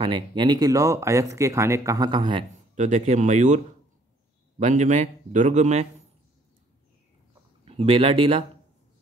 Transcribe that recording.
खाने यानी कि लौह अयस्क के खाने कहाँ कहाँ हैं? तो देखिए मयूरभंज में, दुर्ग में, बेलाडीला।